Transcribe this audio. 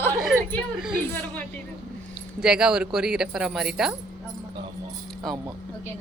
ஒரு ஃபீல் வர மாட்டேங்குது. ஜெகா ஒரு கொரியோகிராஃபராக மாறிட்டா. ஆமா. ஆமாம். ஓகே.